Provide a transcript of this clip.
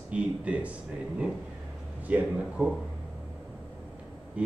I D srednje jednako.